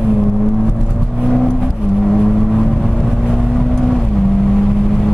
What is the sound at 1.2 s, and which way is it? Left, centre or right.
Vehicle, centre.